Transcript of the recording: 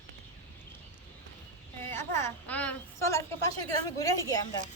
আফা, চল আজকে পাশের গ্রামে ঘুরে আসি গিয়ে আমরা।